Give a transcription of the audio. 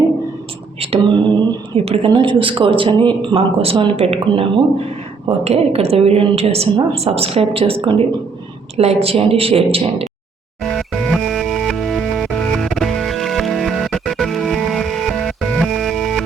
ఇష్టం ఎప్పటికన్నా చూసుకోవచ్చని మా కోసం అని పెట్టుకున్నాము. ఓకే, ఇక్కడితో వీడియోని చేస్తున్నా. సబ్స్క్రైబ్ చేసుకోండి, లైక్ చేయండి, షేర్ చేయండి.